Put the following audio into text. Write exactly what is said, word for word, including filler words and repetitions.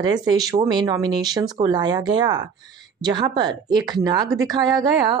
से शो में नॉमिनेशंस को लाया गया, जहां पर एक नाग दिखाया गया।